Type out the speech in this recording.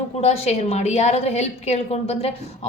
ಕೂಡ ಶೇರ್ ಮಾಡಿ. ಯಾರಾದರೂ ಹೆಲ್ಪ್ ಕೇಳ್ಕೊಂಡು ಬಂದರೆ.